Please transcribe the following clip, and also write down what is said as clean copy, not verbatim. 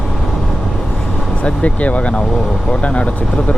ಸದ್ಯಕ್ಕೆ ಇವಾಗ ನಾವು ಕೋಟೆನಾಡು ಚಿತ್ರದುರ್ಗ.